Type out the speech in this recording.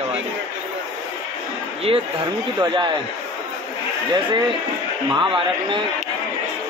ये धर्म की ध्वजा है। जैसे महाभारत में।